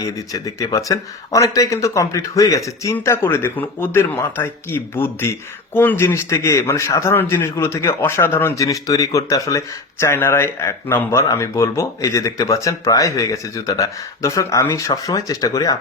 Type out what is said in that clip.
দিচ্ছে। দেখতে পাচ্ছেন অনেকটাই কিন্তু কমপ্লিট হয়ে গেছে। চিন্তা করে দেখুন ওদের মাথায় কি বুদ্ধি, কোন জিনিস থেকে, মানে সাধারণ জিনিসগুলো থেকে অসাধারণ জিনিস তৈরি করতে আসলে চায়নারাই এক নম্বর আমি বলবো। এই যে দেখতে পাচ্ছেন প্রায় হয়ে গেছে জুতাটা। দর্শক, আমি সবসময় চেষ্টা করি।